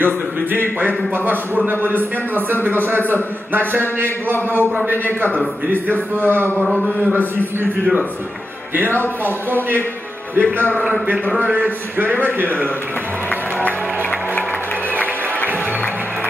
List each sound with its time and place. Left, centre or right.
0.0 s speech: right
3.1 s speech: right
10.3 s speech: right